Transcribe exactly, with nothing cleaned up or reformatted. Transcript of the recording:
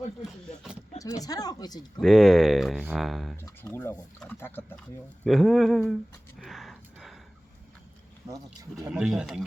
저기 살아갖고 있으니까. 네. 아. 죽으려고 안타깝다 그요. 너도 참 우리 연락이나.